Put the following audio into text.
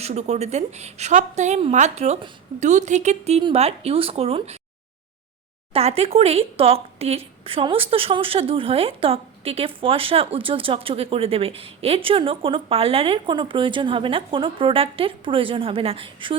শুরু করে দেন। সপ্তাহে মাত্র 2 থেকে 3 বার ইউজ করুন, তাতে করেই ত্বকটির সমস্ত সমস্যা দূর হয়ে ত্বকটিকে ফর্সা, উজ্জ্বল, চকচকে করে দেবে। এর জন্য কোনো পার্লারের কোনো প্রয়োজন হবে না, কোনো প্রোডাক্টের প্রয়োজন হবে না। শুধু।